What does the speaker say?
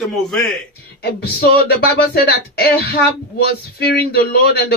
Mauvais. So the Bible said that Ahab was fearing the Lord and the